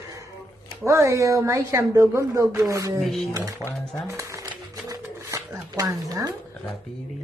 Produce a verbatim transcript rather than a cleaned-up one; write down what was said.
Oyo maisha mdogo mdogo. Dishi la kwanza, La kwanza, la pili.